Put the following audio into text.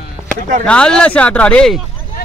நல்ல ஷாட்ரா டேய்.